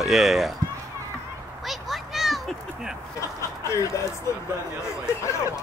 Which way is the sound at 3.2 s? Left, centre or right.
Left.